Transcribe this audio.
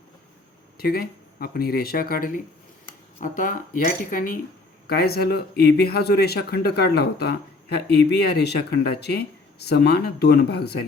ठीक आहे, आपण ही रेषा काढली. आता या ठिकाणी काय झालं? AB हा जो रेषाखंड काढला होता, ह्या AB या रेषाखंडाचे समान दोन भाग झाले.